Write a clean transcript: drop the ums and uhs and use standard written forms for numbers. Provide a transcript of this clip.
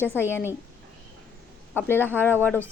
साहाय्याने आपल्याला हा रवा डोसा.